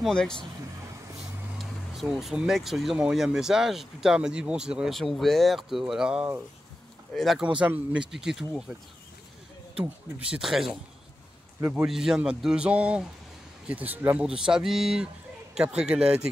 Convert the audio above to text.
Mon ex. Son mec, soi-disant, m'a envoyé un message. Plus tard, il m'a dit, bon, c'est une relation ouverte, voilà. Elle a commencé à m'expliquer tout, en fait. Tout, depuis ses 13 ans. Le Bolivien de 22 ans, qui était l'amour de sa vie, qu'après qu'elle a été